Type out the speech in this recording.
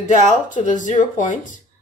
Dial to the 0 point.